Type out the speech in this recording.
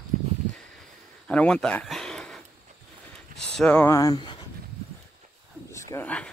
I don't want that. So I'm just gonna.